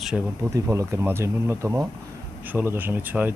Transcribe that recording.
এবং প্রতিফলকের মাঝে ন্যূনতম 16.6।